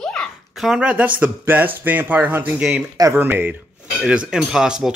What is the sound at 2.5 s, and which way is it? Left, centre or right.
Speech, centre.